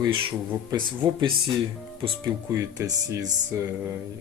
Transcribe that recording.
Лишу в описі, поспілкуєтесь із.